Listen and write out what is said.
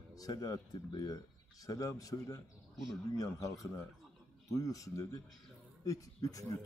Selahattin Bey'e selam söyle, bunu dünyanın halkına duyursun dedi. İlk üçüncü.